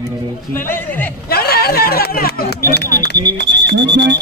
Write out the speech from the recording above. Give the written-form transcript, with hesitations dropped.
1 point.